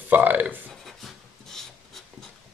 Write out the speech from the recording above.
5.